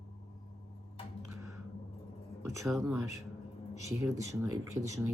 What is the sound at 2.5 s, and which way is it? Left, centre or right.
Speech, centre.